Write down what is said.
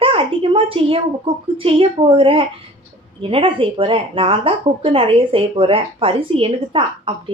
தான் அதிகமாக குக்கு செய்ய போகிறேன். என்னடா செய்ய போகிறேன்? நான் தான் குக்கு நிறைய செய்ய போகிறேன், பரிசு எனக்கு தான். அப்படி.